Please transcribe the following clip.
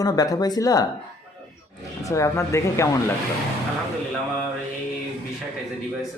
কোনো ব্যথা পাইছিলা? আচ্ছা ভাই, আপনার দেখে কেমন লাগলো? আলহামদুলিল্লাহ, আমার এই বিষয়টা যে ডিভাইস।